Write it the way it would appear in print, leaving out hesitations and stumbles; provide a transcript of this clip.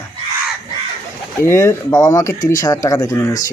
এর বাবা মাকে 30,000 টাকাতে কিনে নিয়েছি।